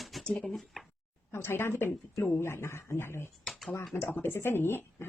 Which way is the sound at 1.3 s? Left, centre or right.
Left.